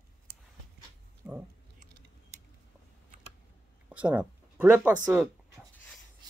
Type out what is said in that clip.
그렇잖아. 블랙박스.